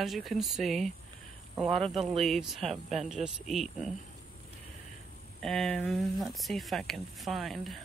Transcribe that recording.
As you can see, a lot of the leaves have been just eaten. And let's see if I can find.